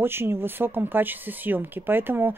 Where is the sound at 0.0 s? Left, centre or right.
Right.